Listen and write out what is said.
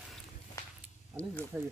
Ani je khai.